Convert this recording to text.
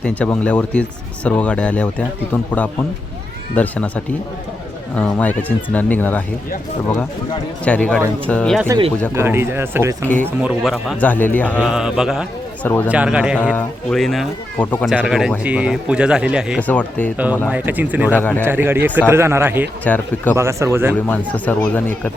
त्यांच्या बंगल्यावरतीच सर्व गाड्या आल्या होत्या. तिथून पुढं आपण दर्शनासाठी मायक्का चिंचणीला निघणार आहे. तर बघा, चारी गाड्यांचं त्यांनी पूजा करून गाडीच्या सगळे ओके समोर उभं राहा. झालेली आहे. बघा, सर्वजण चार गाड्या आहेत आता ओळीनं. चार फोटो काढण्यासाठी उभा आहेत बघा. गाड्यांची पूजा झालेली आहे. कसं वाटतंय तुम्हाला? मायका चिंचणीला आपण एवढ्या गाड्या चारी गाडी एकत्र जाणार आहे. चार पिकअप, बघा सर्वजण. एवढी माणसं सर्वजण एकत्र.